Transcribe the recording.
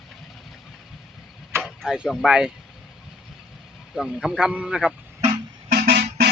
ถ่ายช่วงบ่าย ช่วงค่ำๆ นะครับ